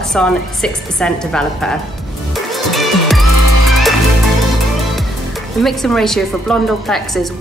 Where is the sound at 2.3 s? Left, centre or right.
Centre.